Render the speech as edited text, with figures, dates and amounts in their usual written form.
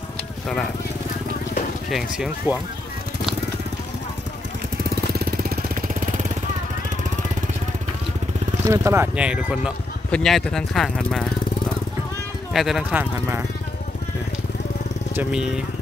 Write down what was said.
ຕະຫຼາດແຂວງຊຽງຂວາງ. ນີ້ແມ່ນຕະຫຼາດໃຫຍ່ທຸກຄົນເນາະ ເພິ່ນຍ້າຍແຕ່ທາງຂ້າງຫັ້ນມາເນາະ ຍ້າຍແຕ່ທາງຂ້າງຫັ້ນມາ. ນີ້ຈະມີ